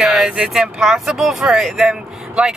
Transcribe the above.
Because it's impossible for them, like.